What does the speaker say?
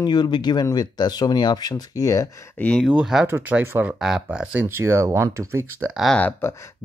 You will be given with so many options here. You have to try for app. Since you want to fix the app,